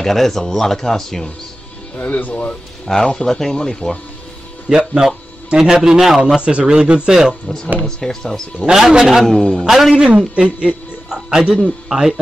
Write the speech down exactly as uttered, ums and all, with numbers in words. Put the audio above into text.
God, that is a lot of costumes. That is a lot. I don't feel like paying money for. Yep, no. Ain't happening now unless there's a really good sale. What's, what's hairstyle? And I, like, I'm, I don't even... It, it, I didn't... I.